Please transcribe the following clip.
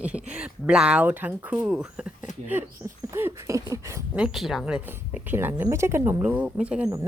Brown ทั้งคู่ แม่ขี่หลังเลยแม่ขี่หลังเลยไม่ใช่ขนมลูก ไม่ใช่ขนม。